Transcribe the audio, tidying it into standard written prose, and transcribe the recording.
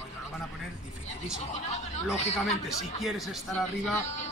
Y nos lo van a poner dificilísimo. Lógicamente, si quieres estar arriba,